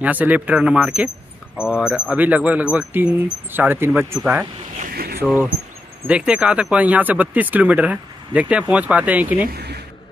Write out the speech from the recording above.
यहाँ से left turn मार के। और अभी लगभग 3 साढ़े 3 बज चुका है। तो देखते हैं कहाँ तक, यहाँ से 32 किलोमीटर है, देखते हैं पहुँच पाते हैं कि नहीं।